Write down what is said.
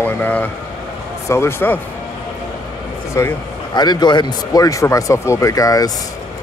And sell their stuff. So yeah, I did go ahead and splurge for myself a little bit, guys.